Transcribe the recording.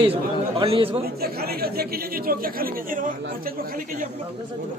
पकड़ लीजिए इसको। खाली कीजिए, चौकिया खाली कीजिए, खाली कीजिए आप लोग।